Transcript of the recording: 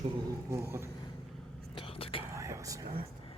Так, таке. Я вас.